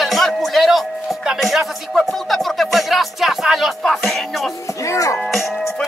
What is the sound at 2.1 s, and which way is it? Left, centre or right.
Speech, centre.